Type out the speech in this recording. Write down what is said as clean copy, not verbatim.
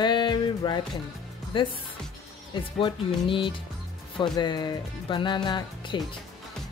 Very ripened. This is what you need for the banana cake.